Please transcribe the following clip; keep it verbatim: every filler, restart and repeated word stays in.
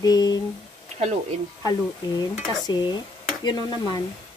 Haluin. Haluin kasi, you know naman,